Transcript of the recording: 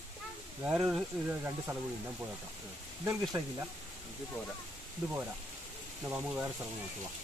വേറെ ഒരു രണ്ട് സ്ഥലം കൂടി ഉണ്ട്, ഞാൻ പോയി നോക്കാം. ഇതെനിക്ക് ഇഷ്ടമായിട്ടില്ല. ഇത് പോരാ. ഇത് പോരാ. എന്നാ നമുക്ക് വേറെ സ്ഥലം നോക്കുക.